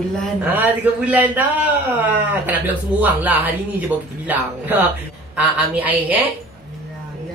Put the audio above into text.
Bulan. Ah, 3 bulan dah. Tak nak bilang semua orang lah. Hari ni je baru kita bilang. Ah, ambil air eh. Ya.